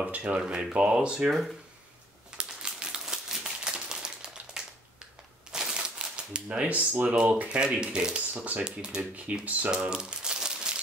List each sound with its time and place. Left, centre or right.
0.2 s speech: right
2.3 s typewriter: centre
5.5 s a sound: centre
6.5 s speech: right
9.1 s speech: right
9.8 s crumpling: centre